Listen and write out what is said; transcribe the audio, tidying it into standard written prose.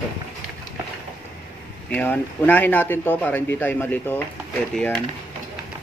Ngayon, unahin natin to para hindi tayo malito. Ito yan.